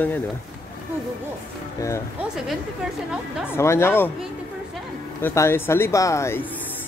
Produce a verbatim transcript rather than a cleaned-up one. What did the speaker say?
Yan, di ba? Hugo Boss. Kaya, Oh, seventy percent off daw. Samahan niyo ako. twenty percent. Punta tayo sa Levi's.